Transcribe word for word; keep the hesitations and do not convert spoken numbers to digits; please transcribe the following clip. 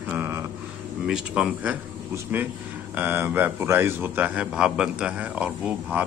Mist pump है, उसमें vaporise होता है, भाप बनता है और वो भाप।